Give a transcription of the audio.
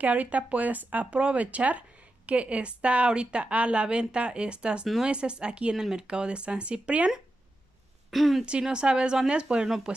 Que ahorita puedes aprovechar que está ahorita a la venta estas nueces aquí en el mercado de San Ciprián. Si no sabes dónde es, bueno, pues.